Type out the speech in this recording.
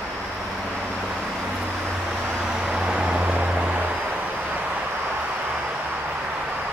(no speech)